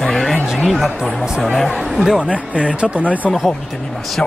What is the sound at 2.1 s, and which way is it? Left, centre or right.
Speech, right.